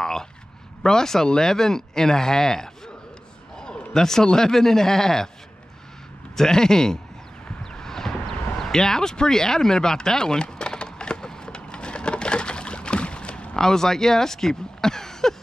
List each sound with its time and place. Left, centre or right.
0.0 s a sound: centre
0.8 s speech: centre
3.5 s a sound: left
3.9 s speech: centre
6.3 s speech: centre
7.8 s clip-clop: centre
8.7 s speech: centre
9.1 s a sound: left
13.6 s speech: centre